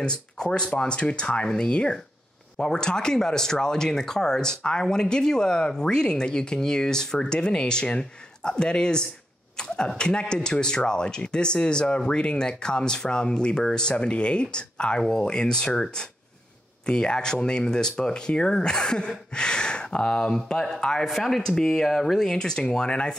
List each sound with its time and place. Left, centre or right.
0.0 s speech: left
21.1 s speech: centre
22.3 s speech: centre